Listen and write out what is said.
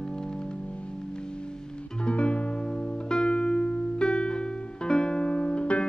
(no speech)